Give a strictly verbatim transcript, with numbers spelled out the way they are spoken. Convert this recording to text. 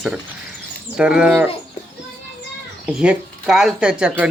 Sir, तर हे काल त्याच्याकडं.